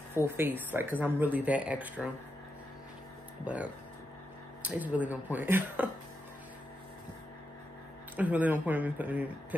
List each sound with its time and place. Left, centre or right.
0.1 s speech: centre
3.4 s speech: centre
8.2 s speech: centre